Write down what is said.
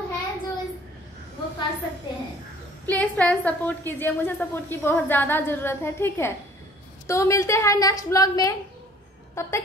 है जो वो कर सकते हैं। Please friends support कीजिए, मुझे सपोर्ट की बहुत ज़्यादा ज़रूरत है, ठीक है। तो मिलते हैं नेक्स्ट ब्लॉग में, तब तक।